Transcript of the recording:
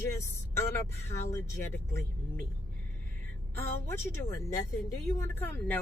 Just unapologetically me. What you doing? Nothing. Do you want to come? No.